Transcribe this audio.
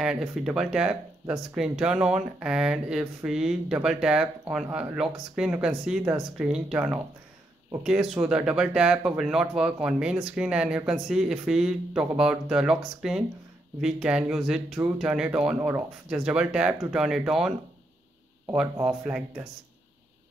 And if we double tap, the screen turn on, and if we double tap on lock screen, you can see the screen turn off. Okay, so the double tap will not work on main screen, and you can see if we talk about the lock screen, we can use it to turn it on or off. Just double tap to turn it on or off like this.